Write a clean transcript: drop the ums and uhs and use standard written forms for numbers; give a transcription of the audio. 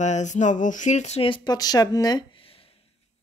Znowu filtr jest potrzebny.